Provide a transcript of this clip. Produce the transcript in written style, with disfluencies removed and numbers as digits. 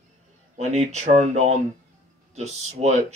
When he turned on the switch,